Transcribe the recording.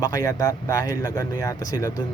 Baka yata dahil nag-ano yata sila dun.